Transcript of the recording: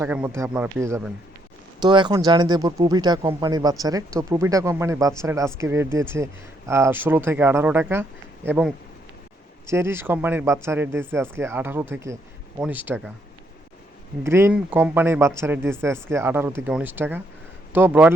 টাকার মধ্যে আপনারা পেয়ে যাবেন। তো এখন জানিয়ে দেবো প্রভিটা কোম্পানির বাচ্চা রেট। তো প্রভিটা কোম্পানির বাচ্চা রেট আজকে রেট দিয়েছে 16 থেকে 18 টাকা এবং চেরিশ কোম্পানির বাচ্চা রেট দিয়েছে আজকে 18 থেকে 19 টাকা। গ্রিন কোম্পানির বাচ্চা রেট দিয়েছে আজকে 18 থেকে 19 টাকা। তো ব্রয়লার।